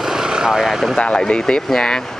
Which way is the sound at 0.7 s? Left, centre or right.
Centre.